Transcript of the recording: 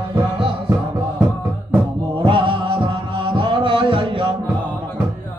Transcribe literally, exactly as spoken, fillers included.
야 사바 나모라다나다라야야.